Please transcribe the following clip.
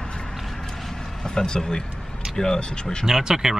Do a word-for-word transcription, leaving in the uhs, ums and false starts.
Offensively, get out of that situation. No, it's okay, Ryan.